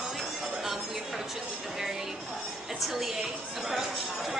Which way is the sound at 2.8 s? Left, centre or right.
Centre.